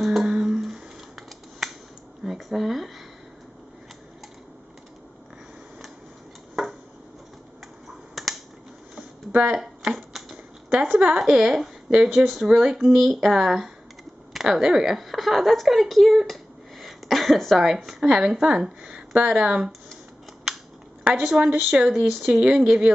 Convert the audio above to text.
Like that. But that's about it. They're just really neat. Oh, there we go. Haha, that's kind of cute. Sorry, I'm having fun. But I just wanted to show these to you and give you a